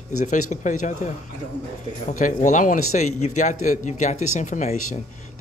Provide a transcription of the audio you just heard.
Is a Facebook page out there? I don't know if they have. Okay. Well, I want to say you've got this information.